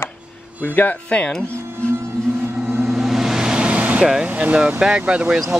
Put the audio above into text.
We've got fan. Okay, and the bag, by the way, is held